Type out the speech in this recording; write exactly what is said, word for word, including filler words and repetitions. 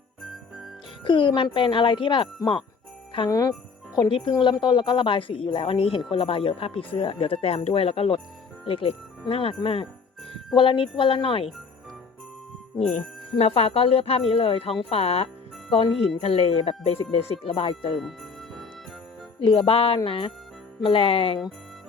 คือมันเป็นอะไรที่แบบเหมาะทั้งคนที่เพิ่งเริ่มต้นแล้วก็ระบายสีอยู่แล้ว อันนี้เห็นคนระบายเยอะภาพผีเสื้อ เดี๋ยวจะแจมด้วยแล้วก็ลดเล็กๆ น่ารักมาก วันละนิดวันละหน่อย นี่แมวฟ้าก็เลือกภาพนี้เลย ท้องฟ้าก้อนหินทะเลแบบ basic basic ระบายเจิม เรือบ้านนะ แมลง